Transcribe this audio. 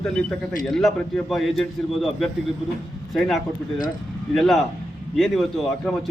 ಇರ್ತಕ್ಕಂಥ ಎಲ್ಲ ಪ್ರತಿಯೊಬ್ಬ ಏಜೆಂಟ್ಸ್ ಇರ್ಬೋದು, ಅಭ್ಯರ್ಥಿಗಳಿರ್ಬೋದು, ಸೈನ್ ಹಾಕೊಟ್ಬಿಟ್ಟಿದ್ದಾರೆ. ಇದೆಲ್ಲ ಏನಿವತ್ತು ಅಕ್ರಮ.